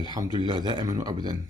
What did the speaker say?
الحمد لله دائما وأبدا.